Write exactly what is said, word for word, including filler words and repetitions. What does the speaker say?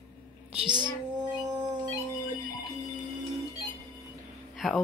She's... How old?